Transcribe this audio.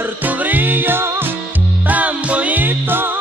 Tu brillo tan bonito.